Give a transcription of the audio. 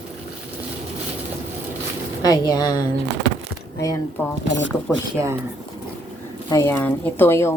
Ayan. Ayan po, ganito po siya. Ayan, ito yung